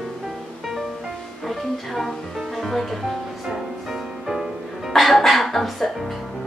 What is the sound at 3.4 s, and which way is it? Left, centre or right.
Music, centre.